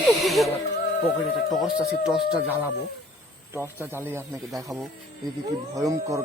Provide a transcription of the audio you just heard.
আমার পকেটে একটা টর্চ আছে, টর্চটা জ্বালাবো, টর্চটা জ্বালিয়ে আপনাকে দেখাবো এদিকে কি ভয়ঙ্কর।